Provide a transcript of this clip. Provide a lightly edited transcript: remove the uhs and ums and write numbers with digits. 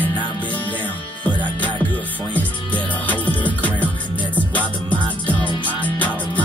And I've been down, but I got good friends that'll hold their ground. And that's why they're my dog.